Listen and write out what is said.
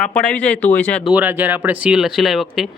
કાપડ આવી જતું હોય છે આ દોરા જ્યારે આપણે સિલાઈ વખતે.